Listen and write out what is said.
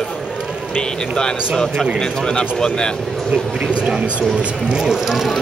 Meat-eating dinosaur tucking into another one there. That these dinosaurs may have hunted.